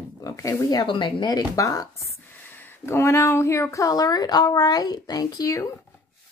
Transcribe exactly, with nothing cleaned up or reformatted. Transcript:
Okay, we have a magnetic box going on here. Color it. All right, thank you.